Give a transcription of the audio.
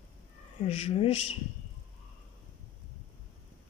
جوج.